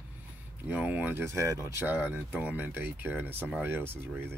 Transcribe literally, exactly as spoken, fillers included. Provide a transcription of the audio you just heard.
You don't wanna just have no child and throw them in daycare and then somebody else is raising.